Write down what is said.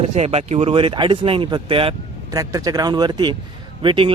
आहे. बाकी उर्वरित अडीच लाईनी फक्त या ट्रॅक्टरच्या ग्राउंडवरती वेटिंग.